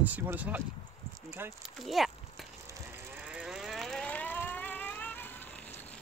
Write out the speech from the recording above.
And see what it's like. Okay? Yeah.